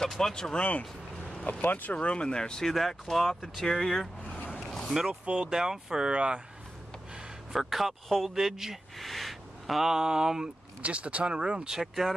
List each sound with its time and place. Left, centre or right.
0.2 s speech: centre
1.4 s speech: left
2.0 s speech: left
2.6 s speech: centre
4.6 s a sound: centre
5.2 s speech: right
5.5 s speech: centre
7.5 s speech: centre
8.9 s a sound: centre
9.8 s speech: centre
10.8 s speech: right; by 11.8 s centre
11.8 s speech: centre